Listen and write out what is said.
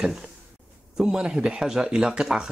ثم نحن بحاجة إلى قطعة.